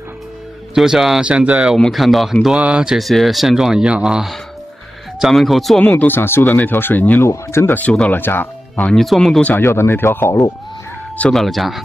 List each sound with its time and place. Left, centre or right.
0.7 s speech: centre
1.2 s speech: centre
1.8 s speech: centre
2.4 s speech: centre
3.0 s speech: centre
5.8 s speech: left
7.2 s speech: left
7.7 s speech: left
8.9 s speech: centre
9.6 s speech: left
11.3 s speech: centre